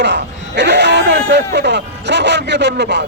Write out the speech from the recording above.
না। এটাই আমাদের শেষ কথা। সকলকে ধন্যবাদ।